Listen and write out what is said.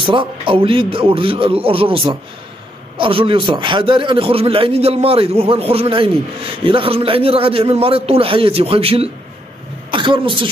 اليسرى او اليد او الارجل اليسرى، الارجل اليسرى. حذاري ان يخرج من العينين ديال المريض، يقول لك نخرج من العينين، الا خرج من العينين راه غادي يعمل المريض طول حياته وخا يمشي أكبر مستشفى.